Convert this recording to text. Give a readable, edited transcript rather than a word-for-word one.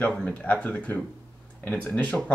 Government after the coup, and its initial